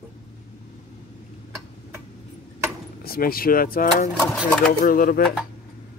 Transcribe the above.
Let's make sure that's on. Turn it over a little bit.